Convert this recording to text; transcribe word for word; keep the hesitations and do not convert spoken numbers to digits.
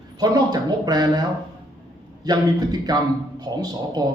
เพราะนอกจากงบแปรแล้ว ยังมีพฤติกรรมของสก.